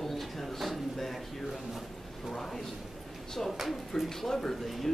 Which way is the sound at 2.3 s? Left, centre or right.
Centre.